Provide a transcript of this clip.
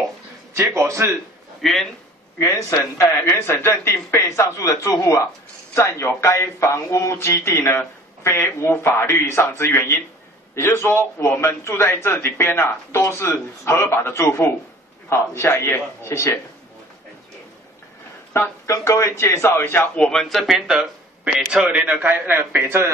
结果是原审认定被上诉的住户啊，占有该房屋基地呢，非无法律上之原因。也就是说，我们住在这里边啊，都是合法的住户。好，下一页，谢谢。那跟各位介绍一下我们这边的北侧联合开那个北侧。